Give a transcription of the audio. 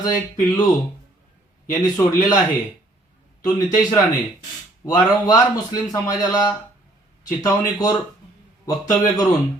एक पिल्लू यांनी सोडलेला आहे, तो नितेश राणे वारंवार मुस्लिम समाजाला चिथावणीखोर वक्तव्य करून.